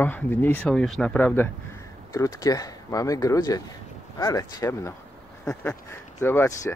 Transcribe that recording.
Dni są już naprawdę krótkie. Mamy grudzień, ale ciemno. Zobaczcie.